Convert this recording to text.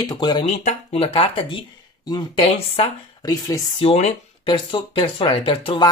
Con l'eremita, una carta di intensa riflessione personale per trovare.